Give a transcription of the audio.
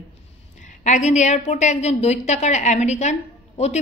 একদিন এয়ারপোর্টে একজন দৈত্যাকার আমেরিকান অতি